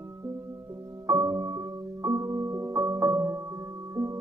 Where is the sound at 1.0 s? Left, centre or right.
Right.